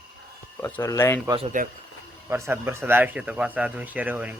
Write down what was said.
પાછો લઈને પાછો ત્યાં વરસાદ બરસાદ આવશે તો પાછા અધવશ્ય રહેવાની.